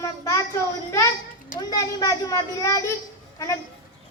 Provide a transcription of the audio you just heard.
પાછો ઉંદર, ઉંદરની બાજુમાં બિલાડી અને.